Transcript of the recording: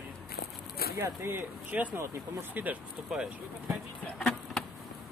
Илья, ты честно, вот не по-мужски даже поступаешь. Вы подходите.